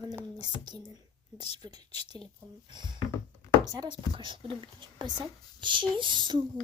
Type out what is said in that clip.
Вона мені скине. Надо ж виключити телефон. Зараз поки що буду писати число.